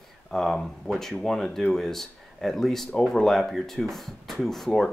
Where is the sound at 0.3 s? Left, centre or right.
Centre.